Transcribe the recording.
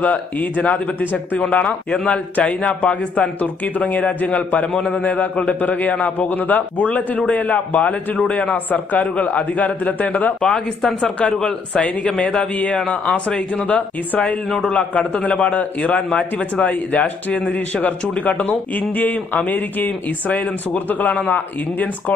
ഈ ജനാധിപത്യ ശക്തി കൊണ്ടാണ്. എന്നാൽ ചൈന, പാകിസ്ഥാൻ, തുർക്കി തുടങ്ങിയ രാജ്യങ്ങൾ പരമോന്നത നേതാക്കളുടെ പിറകെയാണ് പോകുന്നത്. ബുള്ളറ്റിലൂടെയല്ല ബാലറ്റിലൂടെയാണ് സർക്കാരുകൾ അധികാരത്തിലെത്തേണ്ടത്. പാകിസ്ഥാൻ സർക്കാരുകൾ സൈനിക മേധാവിയെയാണ് ആശ്രയിക്കുന്നത്. ഇസ്രായേലിനോടുള്ള കടുത്ത നിലപാട് ഇറാൻ മാറ്റിവെച്ചതായി രാഷ്ട്രീയ നിരീക്ഷകർ ചൂണ്ടിക്കാട്ടുന്നു. ഇന്ത്യയും അമേരിക്കയും ഇസ്രായേലും സുഹൃത്തുക്കളാണെന്ന ഇന്ത്യൻ